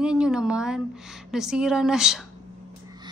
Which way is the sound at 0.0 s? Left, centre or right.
Centre.